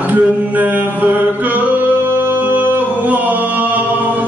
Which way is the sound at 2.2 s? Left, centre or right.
Right.